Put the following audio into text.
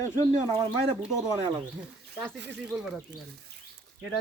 Tension নিও না, আমার মায়েরা ভূত বানায় আলাদা। চাষি কিছুই বলবো না তোমার। এটা।